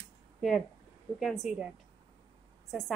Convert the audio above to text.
Here you can see that.